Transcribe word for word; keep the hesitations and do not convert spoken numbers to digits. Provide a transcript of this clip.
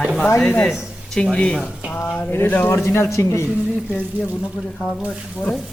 এই যে চিংড়ি, আর এটা অরিজিনাল চিংড়ি। চিংড়ি পেঁয়াজ দিয়ে বুনো করে খাওয়াবো একটু পরে।